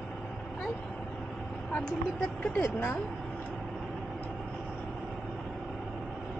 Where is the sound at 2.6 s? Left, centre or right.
Left.